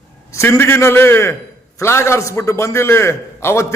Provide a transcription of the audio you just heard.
ಸಿಂದಗಿನಲ್ಲಿ flag ಹಾರಿಸ್ಬಿಟ್ಟು ಬಂದಿಲ್ಲಿ. ಅವತ್ತು.